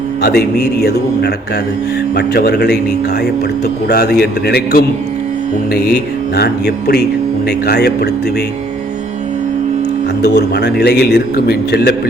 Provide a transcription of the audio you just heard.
அதை மீறி எதுவும் நடக்காது. மற்றவர்களை நீ காயப்படுத்தக்கூடாது என்று நினைக்கும் உன்னை நான் எப்படி உன்னை காயப்படுத்துவேன்? அந்த ஒரு மனநிலையில் இருக்கும் என் செல்லப்பிள்ளை.